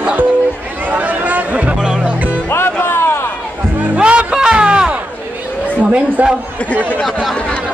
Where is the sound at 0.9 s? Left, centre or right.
Right.